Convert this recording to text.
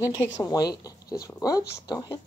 I'm going to take some white. Just, whoops, don't hit.